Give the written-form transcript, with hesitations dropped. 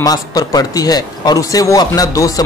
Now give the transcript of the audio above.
Mask पर पड़ती है और उसे वो अपना दोस्त।